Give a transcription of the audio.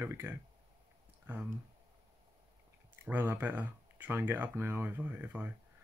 There we go. Well, I better try and get up now if I.